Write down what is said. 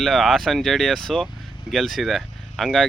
Hassan JDS ಗೆಲ್ಲಿಸಿದೆ. ಹಂಗಾಗಿ.